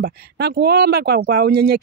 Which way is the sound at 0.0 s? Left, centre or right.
Right.